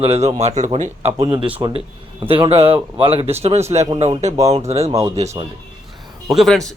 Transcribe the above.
లేదో మాట్లాడుకొని ఆ పుంజుని తీసుకోండి. అంతేకాకుండా వాళ్ళకి డిస్టర్బెన్స్ లేకుండా ఉంటే బాగుంటుంది అనేది మా ఉద్దేశం అండి. Okay friends.